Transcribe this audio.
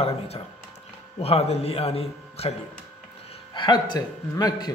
Parameter، وهذا اللي اني مخليه حتى نمكن.